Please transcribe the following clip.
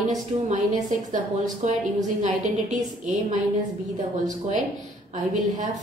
Minus 2 minus x the whole square using identities a minus b the whole square. I will have